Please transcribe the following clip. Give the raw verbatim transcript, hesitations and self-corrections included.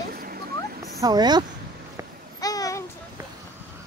How are you? And.